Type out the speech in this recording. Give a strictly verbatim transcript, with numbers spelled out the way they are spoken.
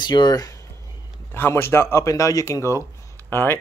Your how much down, up and down you can go. All right.